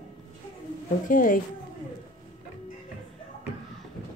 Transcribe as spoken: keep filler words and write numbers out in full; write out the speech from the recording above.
Okay.